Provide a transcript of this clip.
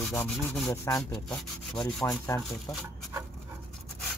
I'm using the sandpaper, very fine sandpaper.